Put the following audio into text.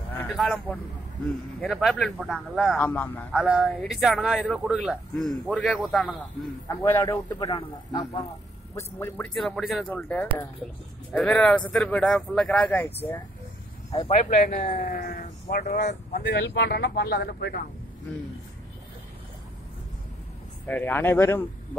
8 காலம் போட்டிருக்கோம். ஏன்னா பைப் லைன் போட்டாங்கல்ல. ஆமாம் ஆமாம். அதில் இடிச்சானுங்க, எதுவுமே கொடுக்கல. ஊருக்கே கொடுத்தானுங்க. நம்ம கோயில அப்படியே விட்டு போயிட்டானுங்க. நான் முடிச்சிடறேன் சொல்லிட்டு வீர சித்திர போயிட்டேன். ஃபுல்லாக கிராக் ஆயிடுச்சு. அது பைப் லைனு போட்டு வந்து ஹெல்ப் பண்ணுறேன்னா பண்ணல, அதில் போயிட்டாங்க. சரி, அனைவரும்.